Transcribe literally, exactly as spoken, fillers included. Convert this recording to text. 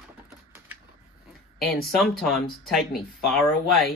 And sometimes take me far away.